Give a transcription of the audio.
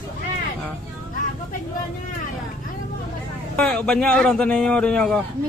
Banyak urang taniayo dinyo ko.